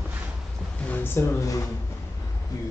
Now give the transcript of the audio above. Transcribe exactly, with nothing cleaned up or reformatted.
And then similarly, you.